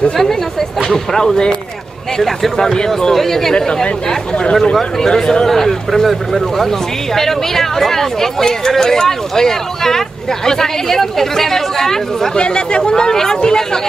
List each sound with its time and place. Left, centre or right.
0.2 s chatter: centre
0.8 s speech: centre
2.1 s speech: centre
2.5 s speech: left
3.5 s speech: left
4.7 s speech: centre
12.4 s speech: left